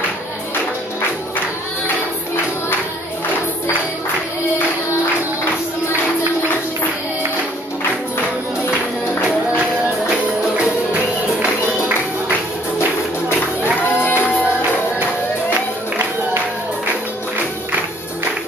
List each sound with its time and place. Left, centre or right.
10.0 s music: right
14.0 s music: left